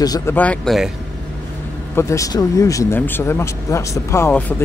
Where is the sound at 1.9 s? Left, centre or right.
Centre.